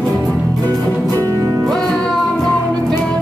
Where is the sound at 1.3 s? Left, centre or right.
Right.